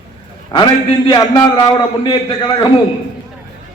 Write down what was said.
அனைத்து இந்திய அண்ணா திராவிட முன்னேற்ற கழகமும்.